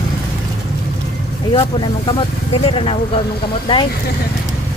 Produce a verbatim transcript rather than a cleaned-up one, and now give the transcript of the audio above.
Ayo po na imong kamot. Dili ra na hugaw imong kamot dai.